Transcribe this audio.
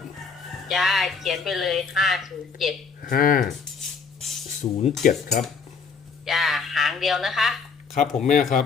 จ้าเขียนไปเลย507 507ครับ จ้าหางเดียวนะคะ ครับผมแม่ครับ